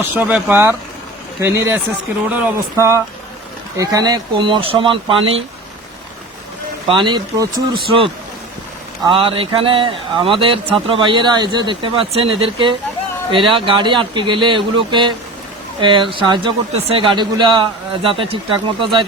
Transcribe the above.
ব্যাপার, ফেনীর এসএসকে রোডের অবস্থা, এখানে কোমর সমান পানি, পানির প্রচুর স্রোত। আর এখানে আমাদের ছাত্র ভাইয়েরা এই যে দেখতে পাচ্ছেন, এদেরকে এরা গাড়ি আটকে গেলে এগুলোকে সাহায্য করতেছে, গাড়িগুলা যাতে ঠিকঠাক মতো যায়।